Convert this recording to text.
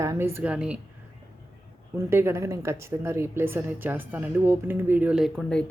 Damage కానీ ఉంటే కనుక నేను ఖచ్చితంగా రీప్లేస్ అనేది చేస్తానండి. ఓపెనింగ్ వీడియో లేకుండా అయితే.